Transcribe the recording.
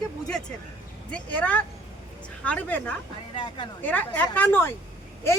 বুঝেছেন যে এরা ছাড়বে না, এরা একা নয়। এই।